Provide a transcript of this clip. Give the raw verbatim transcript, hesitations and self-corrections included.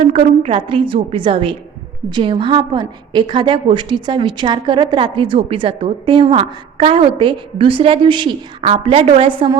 करून रात्री झोपी जावे. जेव्हा आपण एखाद्या गोष्टीचा विचार करत रात्री झोपी जातो तेव्हा काय होते, दुसऱ्या दिवशी आपल्या डोळ्यासमोर.